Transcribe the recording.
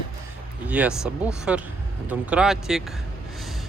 Є сабвуфер, домкратик.